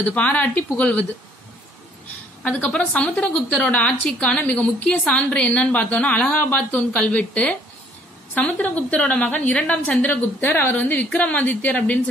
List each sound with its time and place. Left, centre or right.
0.0 s a woman's voice: left
2.7 s a woman's voice: left
10.0 s a woman's voice: left